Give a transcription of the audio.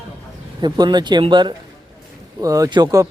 हे पूर्ण chamber choke up.